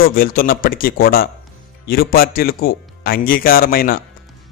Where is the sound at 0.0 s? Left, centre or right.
Left.